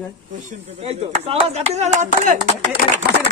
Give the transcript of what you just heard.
এই তো সাবাস, গাতে।